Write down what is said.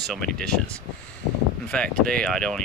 So many dishes. In fact, today I don't